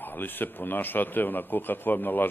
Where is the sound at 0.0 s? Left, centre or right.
Left.